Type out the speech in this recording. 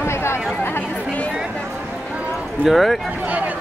Oh my gosh, I have to sneeze. You alright?